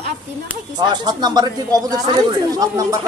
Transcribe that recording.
7 নাম্বারের ঠিক অপোজিট সাইডে 7 নাম্বার।